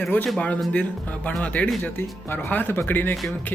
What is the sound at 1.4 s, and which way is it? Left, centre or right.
Speech, left.